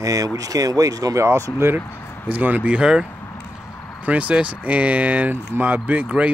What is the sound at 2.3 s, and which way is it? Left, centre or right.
Speech, right.